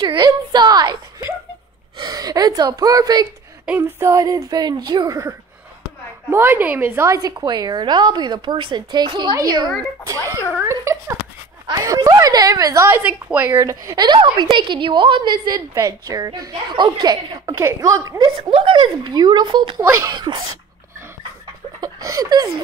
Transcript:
Inside. It's a perfect inside adventure. My name is Isaac Quayer, and I'll be the person taking you. Quayered? My name is Isaac Quayer, and I'll be taking you on this adventure. Okay, look at this beautiful plant. This